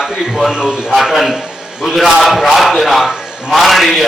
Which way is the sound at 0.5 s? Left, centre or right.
Centre.